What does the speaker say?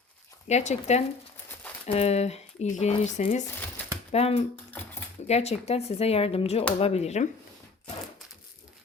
Gerçekten ilgilenirseniz ben gerçekten size yardımcı olabilirim.